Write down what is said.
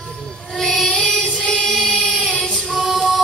Lizičku.